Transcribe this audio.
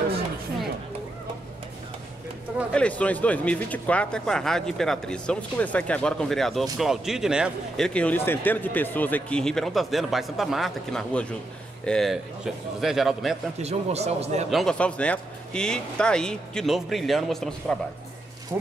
Eleições 2024 é com a Rádio Imperatriz. Vamos conversar aqui agora com o vereador Claudir de Neves, ele que reuniu centenas de pessoas aqui em Ribeirão das Neves, no bairro Santa Marta, aqui na rua José Geraldo Neto, né? Aqui João Gonçalves Neto. João Gonçalves Neto, e tá aí de novo brilhando, mostrando seu trabalho.